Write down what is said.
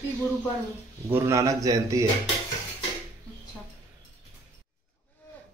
गुरु पर्व। गुरु नानक जयंती है। अच्छा।